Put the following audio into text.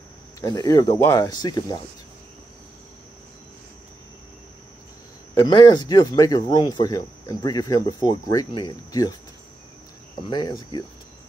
And the ear of the wise seeketh knowledge. A man's gift maketh room for him, and bringeth him before great men. Gift. A man's gift.